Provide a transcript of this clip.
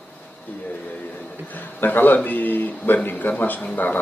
Iya. Nah, kalau dibandingkan Mas antara